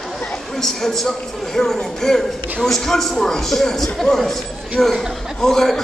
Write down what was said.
At least had something for the hearing impaired. It was good for us. Yes, it was. Yeah, all that.